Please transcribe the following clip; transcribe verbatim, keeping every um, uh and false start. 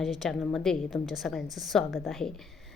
माझ्या चॅनलमध्ये तुमच्या सगळ्यांचं स्वागत आहे.